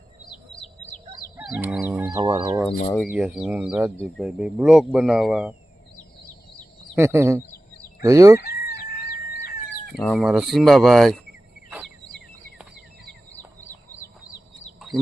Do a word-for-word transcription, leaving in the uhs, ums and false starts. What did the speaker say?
હમ, હવાર હવારમાં આવી ગયા છે હું ને રાજદીપભાઈ બે બ્લોક બનાવવા. જોયું, આ અમારા સિંબાભાઈ.